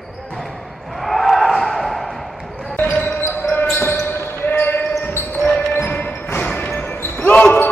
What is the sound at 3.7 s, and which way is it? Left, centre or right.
Basketball bounce, left.